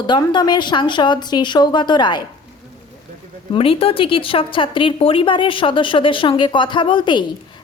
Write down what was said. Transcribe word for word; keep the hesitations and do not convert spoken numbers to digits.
দমদমের সাংসদ শ্রী সৌগত রায়। মৃত চিকিৎসক ছাত্রীর পরিবারের সদস্যদের সঙ্গে কথা বলতেই।